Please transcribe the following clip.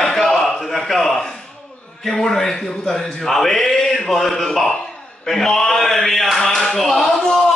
Acaba, se te acaba. Qué bueno es, tío, puto Asensio. A ver, joder, preocupado. Venga. Madre mía, Marco. ¡Vamos!